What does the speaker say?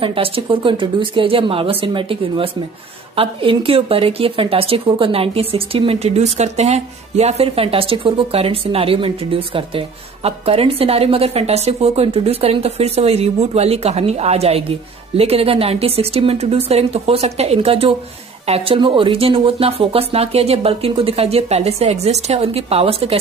Fantastic four को introduce किया जाए Marvel cinematic universe में। अब इनके ऊपर है कि ये फैंटास्टिक फोर को 1960 में इंट्रोड्यूस करते हैं या फिर फैंटास्टिक फोर को करंट सिनेरियो में इंट्रोड्यूस करते हैं। अब करंट सिनेरियो में अगर फैंटास्टिक फोर को इंट्रोड्यूस करेंगे तो फिर से वही रिबूट वाली कहानी आ जाएगी, लेकिन अगर 1960 में इंट्रोड्यूस करेंगे तो हो सकता है इनका जो एक्चुअल में ओरिजिन वो उतना फोकस ना किया जाए, बल्कि इनको दिखाया जाए पहले से एग्जिस्ट है और उनकी पावर्स का।